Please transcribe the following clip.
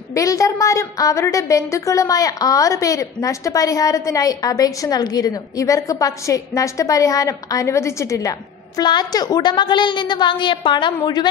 ബിൽഡർമാരും അവരുടെ ബന്ധുക്കളുമായ 6 പേരും നഷ്ടപരിഹാരത്തിനായി അപേക്ഷ നൽകിയിരുന്നു. ഇവർക്ക് പക്ഷേ നഷ്ടപരിഹാരം അനുവദിച്ചിട്ടില്ല. ഫ്ളാറ്റ് ഉടമകളിൽ നിന്ന് വാങ്ങിയ പണം മുഴുവൻ.